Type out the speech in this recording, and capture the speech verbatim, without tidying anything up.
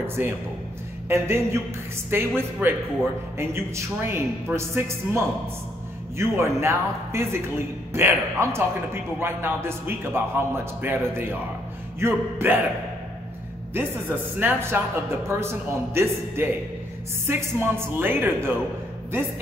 Example. And then you stay with Redcore and you train for six months. You are now physically better. I'm talking to people right now this week about how much better they are. You're better. This is a snapshot of the person on this day. Six months later, though, this